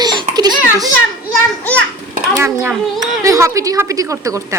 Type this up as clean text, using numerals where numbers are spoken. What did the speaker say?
কিটিস কিটিস। Yam yam. তুই হপিটি হপিটি করতে করতে।